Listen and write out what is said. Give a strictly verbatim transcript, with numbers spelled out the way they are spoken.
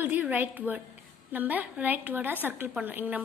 The right word. நம்ம right வேர்டை circle பண்ணணும். இங்கே நம்ம.